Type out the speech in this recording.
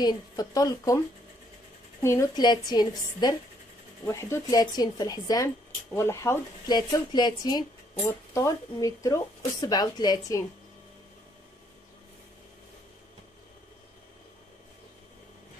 في طولكم، 32 في الصدر، 31 في الحزام، والحوض 33، والطول متر و37.